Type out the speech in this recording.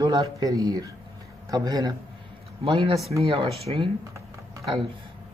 دولار per year. طب هنا minus 120,000.